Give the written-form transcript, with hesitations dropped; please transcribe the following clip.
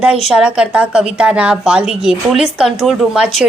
ઇશારા કરતા કવિતાના વાલીએ police control રૂમમાં.